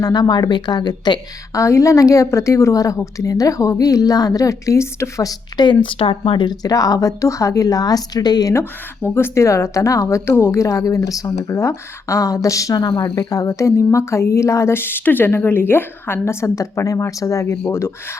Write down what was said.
ಮಾಡಬೇಕಾಗತ್ತೆ. ಇಲ್ಲ ನನಗೆ ಪ್ರತಿ ಗುರುವಾರ ಹೋಗ್ತೀನಿ ಅಂದರೆ ಹೋಗಿ, ಇಲ್ಲ ಅಂದರೆ at least first day ಏನು ಸ್ಟಾರ್ಟ್ ಮಾಡಿರ್ತೀರ ಆವತ್ತು, ಹಾಗೆ ಲಾಸ್ಟ್ ಡೇ ಏನು ಮುಗಿಸ್ತೀರ ವ್ರತನ ಅವತ್ತು ಹೋಗಿ ರಾಘವೇಂದ್ರ ಸ್ವಾಮಿಗಳ ದರ್ಶನನ ಮಾಡಬೇಕಾಗುತ್ತೆ. ನಿಮ್ಮ ಕೈಲಾದಷ್ಟು ಜನಗಳಿಗೆ ಅನ್ನ ಸಂತರ್ಪಣೆ ಮಾಡಿಸೋದಾಗಿರ್ಬೋದು.